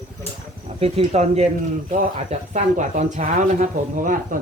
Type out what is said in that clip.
พิธีตอนเย็นก็อาจจะสั้นกว่าตอนเช้านะครับผมเพราะว่าตอน